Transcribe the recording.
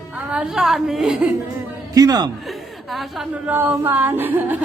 আমার স্বামী। কি নাম? হাসানুর রহমান।